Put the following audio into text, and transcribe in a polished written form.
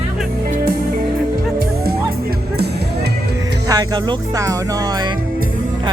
ถ่ายกับลูกสาวหน่อย